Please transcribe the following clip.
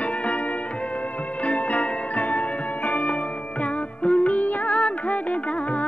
टाकुनिया घरदार.